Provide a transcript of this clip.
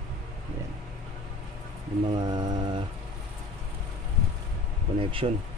Ayan. Yung mga connection.